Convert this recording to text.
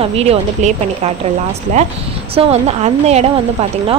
நான் வீடியோ வந்து ப்ளே பண்ணி காட்டுறேன் லாஸ்ட்டில். ஸோ வந்து அந்த இடம் வந்து பார்த்திங்கன்னா.